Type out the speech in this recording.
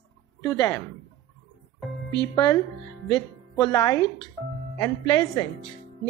to them. People with polite and pleasant